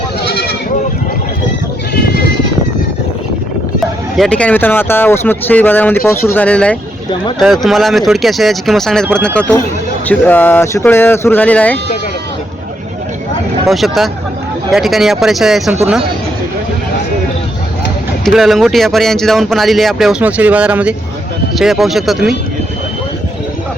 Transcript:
या ठिकाणी मित्रांनो, आता वसमत शेळी बाजारामध्ये पाऊस सुरू झालेला आहे. तर तुम्हाला मी थोडक्यात शेळ्याची किंमत सांगण्याचा प्रयत्न करतो. शितोळे सुरू झालेला आहे, पाहू शकता. या ठिकाणी व्यापारी शेळ्या आहे संपूर्ण. तिकडे लंगोटी व्यापारी यांची दावण पण आलेली आहे आपल्या वसमत शेळी बाजारामध्ये. शेळ्या पाहू शकता तुम्ही.